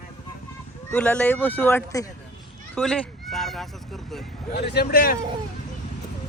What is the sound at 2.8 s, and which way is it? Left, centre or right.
Fowl, centre.